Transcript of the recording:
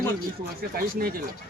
20 वर्ष काहीच नाही केलं.